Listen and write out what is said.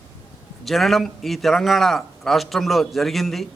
జననం ఈ తెలంగాణ రాష్ట్రంలో జరిగింది.